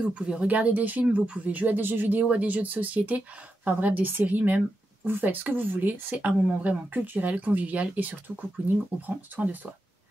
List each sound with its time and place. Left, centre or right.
0.1 s speech: centre